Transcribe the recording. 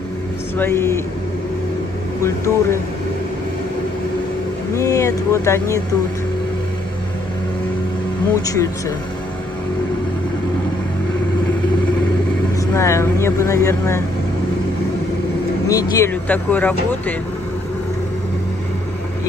Свои культуры. Нет, вот они тут мучаются. Не знаю, мне бы, наверное, неделю такой работы.